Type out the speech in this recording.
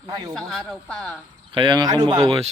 Isang araw pa. Kaya nga Ano ba? kumukuha.